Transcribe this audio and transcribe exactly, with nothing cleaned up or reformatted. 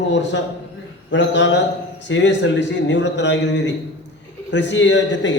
ವರ್ಷಗಳ ಕಾಲ ಸೇವೆ ಸಲ್ಲಿಸಿ ನಿವೃತ್ತರಾಗಿರುವಿರಿ. ಕೃಷಿಯ ಜೊತೆಗೆ.